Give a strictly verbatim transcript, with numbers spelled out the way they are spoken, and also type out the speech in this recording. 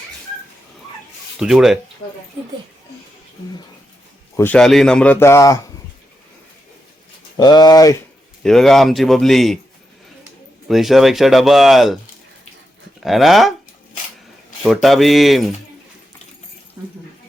तुझी कुठे आहे? खुशाली, नम्रता. अय, हे बघा आमची बबली, प्रेशापेक्षा डबल आहे ना, छोटा भीम.